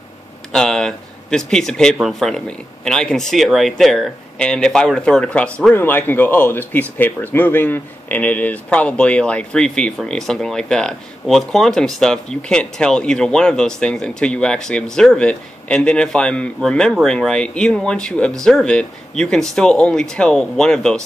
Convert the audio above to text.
this piece of paper in front of me, and I can see it right there. And if I were to throw it across the room, I can go, oh, this piece of paper is moving, and it is probably like 3 feet from me, something like that. Well, with quantum stuff, you can't tell either one of those things until you actually observe it, and then if I'm remembering right, even once you observe it, you can still only tell one of those